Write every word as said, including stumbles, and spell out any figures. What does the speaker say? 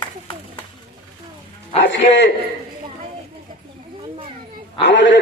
আজকে আমাদের।